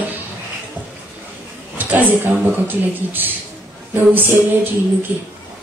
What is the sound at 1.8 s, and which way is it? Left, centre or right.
A woman's voice, right.